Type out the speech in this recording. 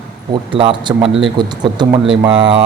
வீட்டில் அரைச்ச மல்லி, கொத்தமல்லி.